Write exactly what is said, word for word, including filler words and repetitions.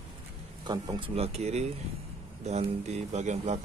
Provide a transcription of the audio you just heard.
Kantong sebelah kiri dan di bagian belakang.